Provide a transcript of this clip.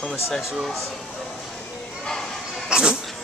Homosexuals.